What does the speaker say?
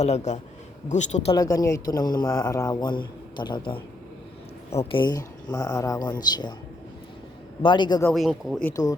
Talaga. Gusto talaga niya ito ng maaarawan talaga. Okay? Maarawan siya. Bali gagawin ko ito.